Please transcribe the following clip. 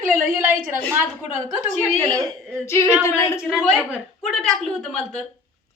टाकलेलं हिला विचारा, माझं कुठं कसं घेतलेलं? चिवी तर चावळायची रात्रभर. कुठं टाकलं होतं मला तर?